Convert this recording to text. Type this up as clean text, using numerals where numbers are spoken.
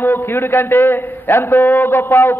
కీడు కంటే ఎంతో గొప్ప.